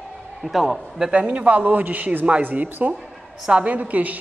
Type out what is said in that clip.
Então, ó, determine o valor de x mais y, sabendo que